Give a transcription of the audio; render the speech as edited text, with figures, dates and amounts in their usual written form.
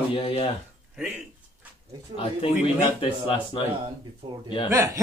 Yeah. I think we had this last night. Before. Yeah.